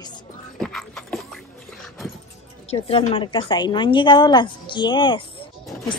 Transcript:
¿Qué otras marcas hay? No han llegado las Guess.